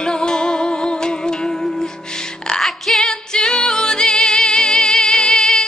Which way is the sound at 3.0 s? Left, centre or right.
Centre.